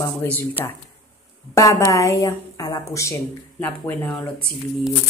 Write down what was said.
Ban m rezilta. Bye bye, à la prochaine. N ap wè nan yon lòt ti videyo.